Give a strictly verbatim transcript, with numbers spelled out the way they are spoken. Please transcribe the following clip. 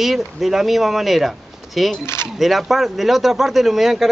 De la misma manera, ¿sí? De la, par, de la otra parte me voy a encargar.